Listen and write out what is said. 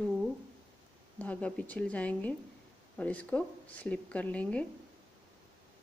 2, धागा पीछे ले जाएंगे और इसको स्लिप कर लेंगे।